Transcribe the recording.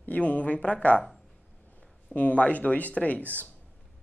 E o 1 vem para cá. 1 mais 2, 3.